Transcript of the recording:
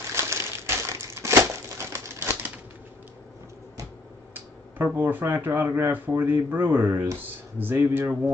Purple refractor autograph for the Brewers, Zavier